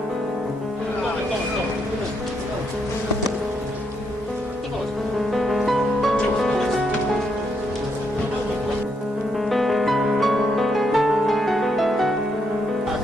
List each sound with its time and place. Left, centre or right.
5.3 s music: centre
9.5 s music: centre